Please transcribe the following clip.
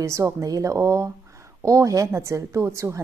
Zawk nei ila aw. Aw he hna chelhtu chu han.